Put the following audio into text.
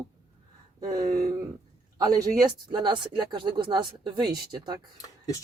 Ale że jest dla nas i dla każdego z nas wyjście, tak?